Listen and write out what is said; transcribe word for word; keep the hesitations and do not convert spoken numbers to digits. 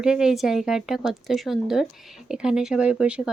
এই জায়গাটা কত সুন্দর, এখানে সবাই বসে।